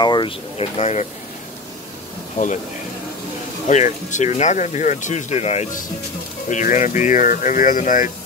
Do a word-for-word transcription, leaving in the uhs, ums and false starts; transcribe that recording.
Hours at night. Hold it. Okay, so you're not going to be here on Tuesday nights, but you're going to be here every other night.